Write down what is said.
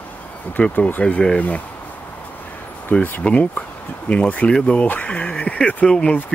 Вот этого хозяина. То есть внук унаследовал этого москвича.